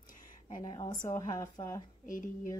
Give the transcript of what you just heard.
And I also have 80 years.